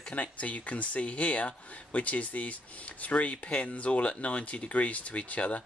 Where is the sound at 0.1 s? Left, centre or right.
Left.